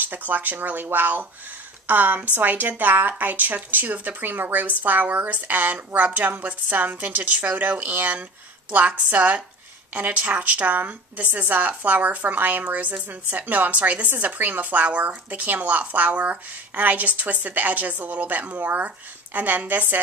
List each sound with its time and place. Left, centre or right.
0.0 s speech: right